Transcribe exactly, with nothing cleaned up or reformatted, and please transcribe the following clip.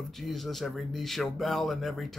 Of Jesus, every knee shall bow and every